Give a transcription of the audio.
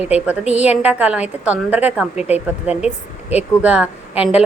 అయిపోతుంది. ఈ ఎండాకాలం అయితే తొందరగా కంప్లీట్ అయిపోతుందండి, ఎక్కువగా ఎండలు.